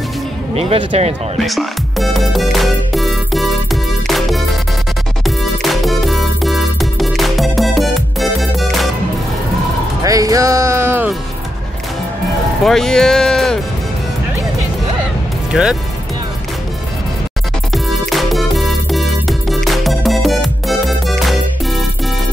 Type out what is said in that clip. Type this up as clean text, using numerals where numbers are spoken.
Being vegetarian's hard. Baseline. Hey yo! For you! I think it tastes good. It's good? Yeah.